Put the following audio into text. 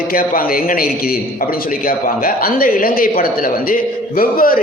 கேட்பாங்க, எங்கன இருக்குது அப்படின்னு சொல்லி கேட்பாங்க. அந்த இலங்கை படத்துல வந்து வெவ்வேறு